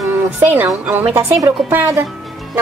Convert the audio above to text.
Sei não. A mamãe tá sempre ocupada.